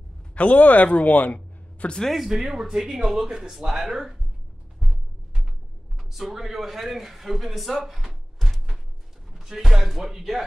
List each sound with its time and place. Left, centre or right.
0.3 s speech: left
2.1 s speech: centre
4.7 s music: centre
5.9 s speech: centre